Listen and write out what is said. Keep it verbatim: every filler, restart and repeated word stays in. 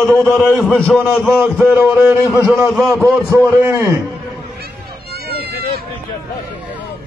Do udara između ona dva aktera u areni, između ona dva borca u areni.